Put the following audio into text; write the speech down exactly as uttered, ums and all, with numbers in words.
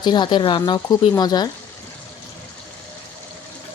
চাচির হাতের রান্নাও খুবই মজার।